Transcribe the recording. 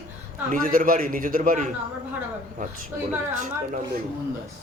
নিজেদের বাড়ি? নিজেদের বাড়ি? না, আমার ভাড়া বাড়ি। তো আচ্ছা, বলে দিচ্ছি। এবার আমার আপনার নাম বলুন। সুমন দাস।